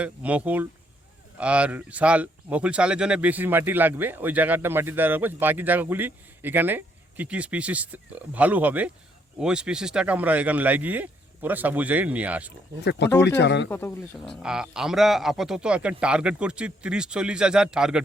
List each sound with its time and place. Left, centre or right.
0.0 s a man's voice: centre
12.8 s speech: left
13.7 s speech: centre
14.4 s a man's voice: centre